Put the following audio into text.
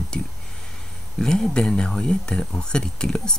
و در نهایت در آخر کلاس.